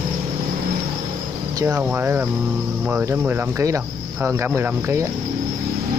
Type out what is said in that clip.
Chứ không phải là 10 đến 15 kg đâu, hơn cả 15 kg á.